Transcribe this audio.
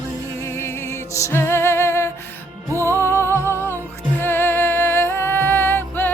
Кличе Бог тебе.